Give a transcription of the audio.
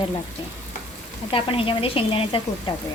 लागते. आता आपण ह्याच्यामध्ये शेंगदाण्याचा कूट टाकूया.